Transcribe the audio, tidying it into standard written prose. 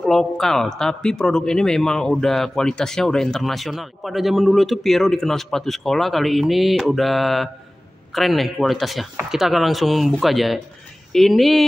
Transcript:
Lokal, tapi produk ini memang udah kualitasnya udah internasional. Pada zaman dulu itu Piero dikenal sepatu sekolah, kali ini udah keren nih kualitasnya. Kita akan langsung buka aja. Ini.